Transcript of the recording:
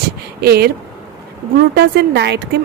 এর গ্লুটাজেন night cream.